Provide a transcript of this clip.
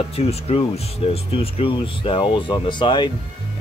Two screws. There's two screws that holds on the side.